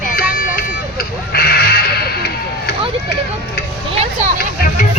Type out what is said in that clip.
चांगलं असेल तर बघू.